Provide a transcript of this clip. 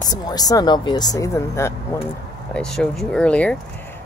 Some more sun, obviously, than that one I showed you earlier.